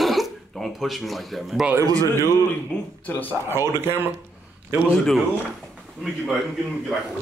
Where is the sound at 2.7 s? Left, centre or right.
Centre.